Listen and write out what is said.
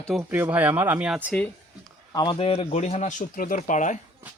তো প্রিয় ভাই আমার, আমি আছি আমাদের গড়িহানা সূত্রধর পাড়ায়।